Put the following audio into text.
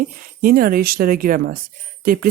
Yeni arayışlara giremez.